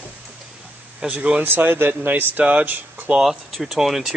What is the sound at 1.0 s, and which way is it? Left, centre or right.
Speech, right.